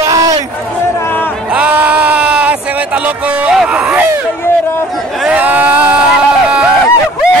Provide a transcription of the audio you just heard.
¡Ay! ¡Ah! ¡Ese güey está loco! ¡Ay! ¡Ah!